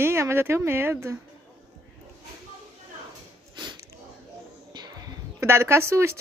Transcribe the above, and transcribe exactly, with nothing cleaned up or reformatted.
Mas eu tenho medo. Cuidado com a susto.